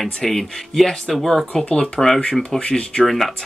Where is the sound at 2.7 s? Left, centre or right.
Centre.